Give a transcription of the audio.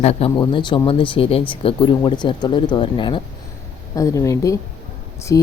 ഉണ്ടാക്കാൻ പോകുന്നത് ചുമന്ന ചീരയും ചക്കക്കുരുവും കൂടെ ചേർത്തുള്ളൊരു തോരനാണ്. അതിനുവേണ്ടി ചീര.